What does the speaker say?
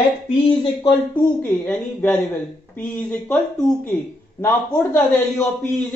Let p is equal to k, any variable p is equal to k. Now put the value of p is